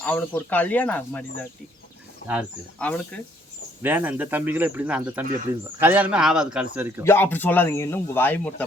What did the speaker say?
அவனுக்கு ஒரு கல்யாணம் ஆக மாதிரி தாட்டி. யாருக்கு? அவனுக்கு. வேணாம், இந்த தம்பிகளே எப்படி இருந்தா அந்த தம்பி எப்படி இருந்தா கல்யாணமே ஆகாது கடைசி வரைக்கும். ஐயோ, அப்படி சொல்லாதீங்க. என்ன உங்க வாய் மூர்த்த.